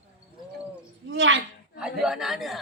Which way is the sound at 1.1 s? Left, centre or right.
Right.